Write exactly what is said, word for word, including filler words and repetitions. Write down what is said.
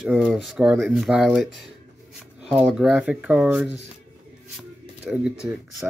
Of Scarlet and Violet holographic cards. Togetic.